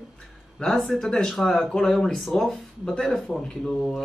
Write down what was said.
ואז אתה יודע, יש לך כל היום לשרוף בטלפון, כאילו.